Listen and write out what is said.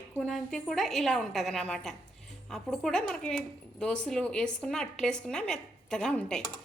ఎక్కువ నానితే కూడా ఇలా ఉంటుంది అన్నమాట. అప్పుడు కూడా మనకి దోశలు వేసుకున్నా అట్లు వేసుకున్నా మెత్తగా ఉంటాయి.